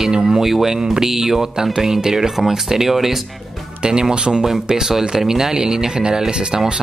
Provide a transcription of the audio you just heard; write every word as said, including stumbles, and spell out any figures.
Tiene un muy buen brillo tanto en interiores como exteriores. Tenemos un buen peso del terminal y en líneas generales estamos